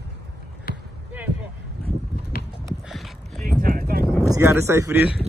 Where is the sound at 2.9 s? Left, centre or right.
Centre.